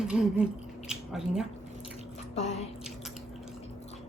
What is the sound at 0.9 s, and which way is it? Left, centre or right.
Speech, centre.